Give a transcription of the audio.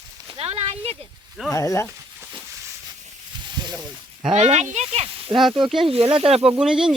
રાવલા આલીએ કે? હા એલા, હા એલા. આલીએ કે? એલા તો કેમ ગયો? એલા, તારા પગુને જઈને.